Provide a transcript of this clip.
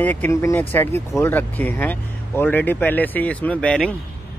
ये किन पिन एक साइड की खोल रखी है ऑलरेडी, पहले से ही इसमें बैरिंग।